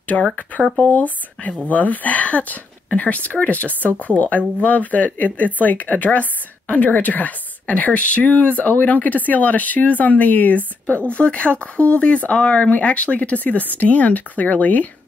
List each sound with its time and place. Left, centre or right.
0.1 s speech: left
0.9 s speech: left